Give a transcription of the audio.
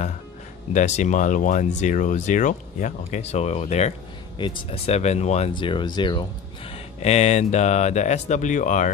decimal 100. Yeah, okay, so there it's a 7100. And the SWR.